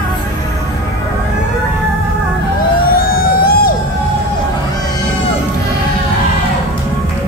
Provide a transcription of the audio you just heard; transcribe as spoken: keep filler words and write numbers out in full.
(no speech)